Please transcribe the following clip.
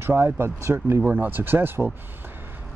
Tried, but certainly were not successful.